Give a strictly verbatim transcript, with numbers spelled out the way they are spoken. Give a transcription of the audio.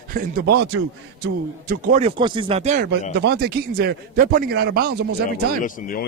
The ball to to to Cordy, of course, he's not there, but Yeah. Devontae Keaton's there. They're putting it out of bounds almost every Yeah, well, time. Listen, the only